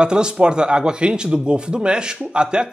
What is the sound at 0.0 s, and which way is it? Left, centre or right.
Speech, right.